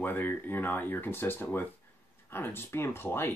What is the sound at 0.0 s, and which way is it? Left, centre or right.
Speech, left.